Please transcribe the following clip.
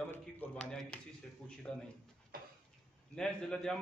की कुर्बानियाँ किसी से पोशीदा नहीं। नेज़ ज़िला।